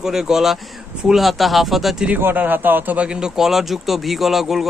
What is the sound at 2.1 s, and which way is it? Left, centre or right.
Speech, right.